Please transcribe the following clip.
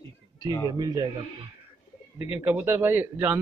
ठीक है, मिल जाएगा आपको। लेकिन कबूतर भाई जान।